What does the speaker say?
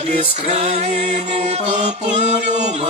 Бескрайнему по полю.